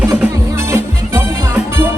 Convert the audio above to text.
ไหนอ่ะ สงสารช่วง